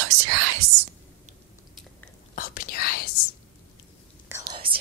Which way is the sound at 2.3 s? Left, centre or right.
Left.